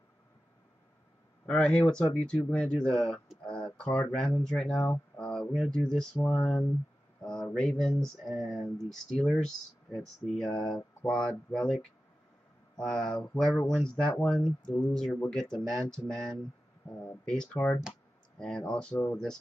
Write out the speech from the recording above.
Alright, hey, what's up, YouTube? We're going to do the card randoms right now. We're going to do this one, Ravens and the Steelers. It's the quad relic. Whoever wins that one, the loser will get the man-to-man base card, and also this